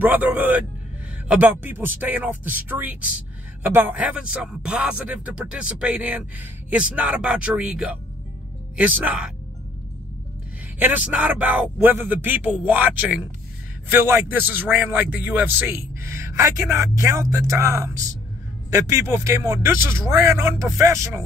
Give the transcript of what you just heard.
Brotherhood, about people staying off the streets, about having something positive to participate in. It's not about your ego. It's not. And it's not about whether the people watching feel like this is ran like the UFC. I cannot count the times that people have came on, this is ran unprofessionally.